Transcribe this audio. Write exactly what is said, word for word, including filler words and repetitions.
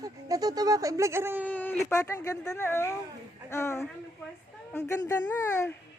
Natutuwa ko i-vlog arang lipatan. Ganda na oh. Oh. Ang ganda na.